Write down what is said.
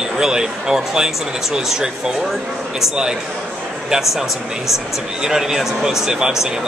Really, and we're playing something that's really straightforward, it's like, that sounds amazing to me. You know what I mean? As opposed to if I'm singing, I'm